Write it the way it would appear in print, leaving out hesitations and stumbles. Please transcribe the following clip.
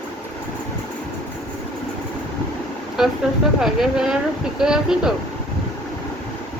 আস্তে আস্তে fried rice বানানো শিখে গেছি তো।